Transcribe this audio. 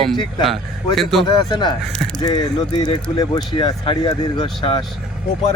ঠিক তাই। হ্যাঁ, কিন্তু ওই যে কথা আছে না যে নদীর একুলে বসিয়া ছাড়িয়া দীর্ঘশ্বাস, ওপারে।